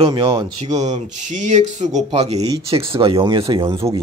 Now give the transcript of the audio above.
그러면 지금 gx 곱하기 hx가 0에서 연속이.